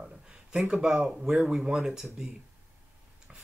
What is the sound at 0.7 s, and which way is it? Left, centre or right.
Speech, centre.